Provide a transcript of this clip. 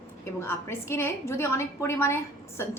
এবং আপনার স্কিনে যদি অনেক পরিমাণে।